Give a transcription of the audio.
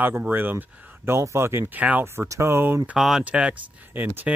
Algorithms don't fucking count for tone, context, intent.